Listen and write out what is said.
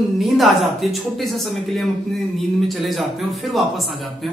नींद आ जाती है, छोटे से समय के लिए हम अपनी नींद में चले जाते हैं और फिर वापस आ जाते हैं।